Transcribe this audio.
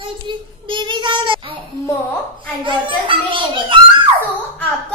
Mom and daughter makeover. So आपका।